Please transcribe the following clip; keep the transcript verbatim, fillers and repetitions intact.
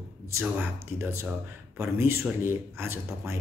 जवाब दिँदछ। परमेश्वरले आज तपाईँ।